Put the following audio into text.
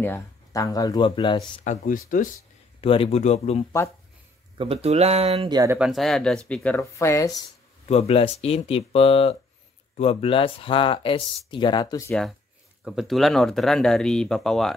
Ya, tanggal 12 Agustus 2024. Kebetulan di hadapan saya ada speaker Face 12 in tipe 12HS300 ya. Kebetulan orderan dari Bapak.